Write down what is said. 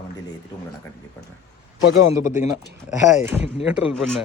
வண்டியில் ஏற்றிட்டு உங்களை நான் கண்டினியூ பண்ணுறேன். பக்கம் வந்து பார்த்தீங்கன்னா, ஹேய், நியூட்ரல் பண்ணு.